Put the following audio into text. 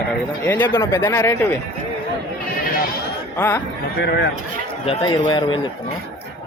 అడుగుదాం. ఏం చెప్తున్నావు పెద్దనా రేటు ఇవి? జత 26,000 చెప్తున్నావు.